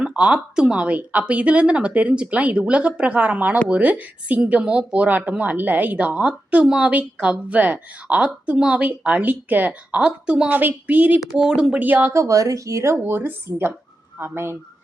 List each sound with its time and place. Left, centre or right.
0.0 s a sound: centre
0.3 s a woman's voice: centre
10.5 s a woman's voice: right
11.3 s speech: centre
11.7 s a woman's voice: right
12.1 s speech: right
13.0 s speech: right